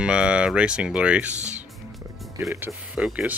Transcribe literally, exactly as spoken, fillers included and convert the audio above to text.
Uh, racing brace. If I can get it to focus.